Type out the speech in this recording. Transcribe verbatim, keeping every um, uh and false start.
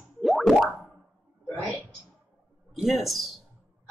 Right? Yes.